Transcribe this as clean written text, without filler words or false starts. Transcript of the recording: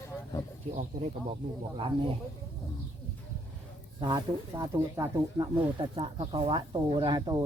ครับ ที่ออกจะได้ก็บอกลูกบอกหลานแน่ สาธุสาธุสาธุนะโมตัสสะภะคะวะโตอะระหะโต